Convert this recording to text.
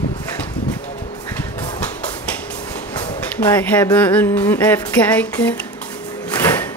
Wij hebben een, even kijken.